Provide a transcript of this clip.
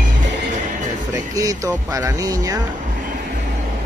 El fresquito para la niña.